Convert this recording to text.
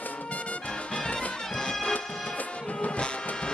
(no speech)